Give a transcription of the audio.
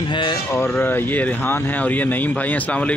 है और ये रेहान है और ये नईम भाई हैं। अस्सलाम।